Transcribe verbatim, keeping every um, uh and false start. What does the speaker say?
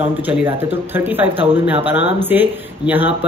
तो चल ही रहा था। तो thirty five thousand में आप आराम से यहाँ पर।